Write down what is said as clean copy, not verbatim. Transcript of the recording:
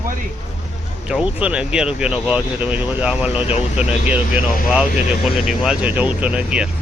1411 રૂપિયાનો ભાવ છે. તમે જુઓ છો, આ માલનો 1411 રૂપિયાનો ભાવ છે. જે ક્વોલિટી માલ છે, 1411.